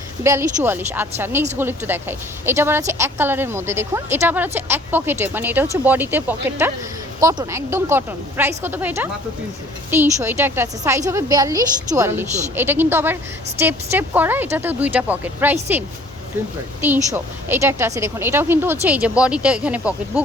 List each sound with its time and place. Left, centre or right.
0.2 s a woman's voice: centre
16.8 s a woman's voice: centre